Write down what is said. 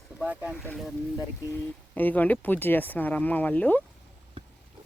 శుభాకాంక్షలు అందరికీ. ఇదిగోండి పూజ చేస్తున్నారు అమ్మ వాళ్ళు.